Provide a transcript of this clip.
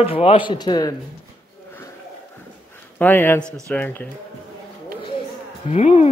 George Washington. My ancestor, I'm kidding.